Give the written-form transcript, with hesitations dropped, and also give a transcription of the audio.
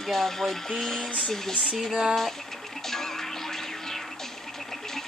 You gotta avoid these, so you can see that.